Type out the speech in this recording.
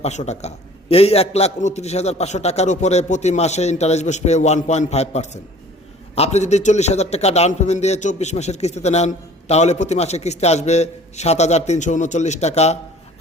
500 টাকা। এই 1,29,500 টাকার উপরে প্রতি মাসে ইন্টারেস্ট বসবে 1.5%। আপনি যদি 40,000 টাকা ডাউন পেমেন্ট দিয়ে 24 মাসের কিস্তিতে নেন, তাহলে প্রতি মাসে কিস্তি আসবে 7,339 টাকা।